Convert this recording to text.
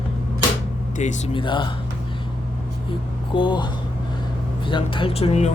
돼 있습니다. 있고 비상 탈출용.